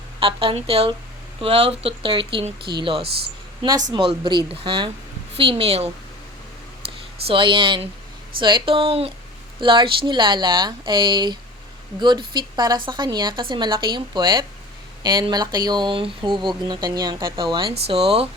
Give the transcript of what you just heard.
Up until 12 to 13 kilos na small breed, ha? Female. So, ayan. So, itong large ni Lala ay good fit para sa kanya kasi malaki yung puwet and malaki yung hubog ng kanyang katawan. So,